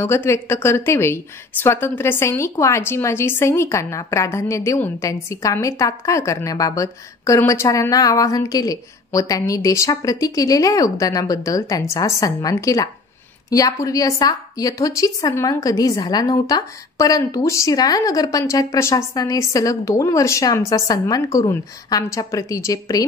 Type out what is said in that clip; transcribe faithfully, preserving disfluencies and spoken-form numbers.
मनोगत व्यक्त करतेवेळी स्वातंत्र्य सैनिक व आजी माजी सैनिकांना प्राधान्य देऊन त्यांची कामे तात्काळ करण्याबाबत कर्मचाऱ्यांना आवाहन केले व त्यांनी देशाप्रती केलेल्या योगदानाबद्दल त्यांचा सन्मान केला. यापूर्वी असा यथोचित सन्मान कधी झाला नव्हता, परंतु शिराळा नगरपंचायत प्रशासनाने सलग दोन वर्ष आमचा सन्मान करून आमच्या प्रती जे प्रेम.